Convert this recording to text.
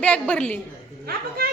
Bag भरली.